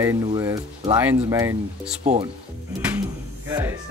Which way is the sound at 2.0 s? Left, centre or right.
Right.